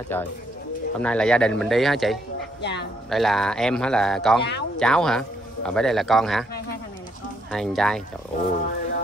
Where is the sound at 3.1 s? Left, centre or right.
Centre.